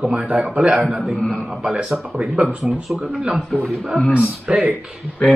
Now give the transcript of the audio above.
Kumain tayo ng ampalaya, ayaw natin ng ampalaya sa pakbet. Di ba? Gustong gusto, ganun lang po, di ba? Respect.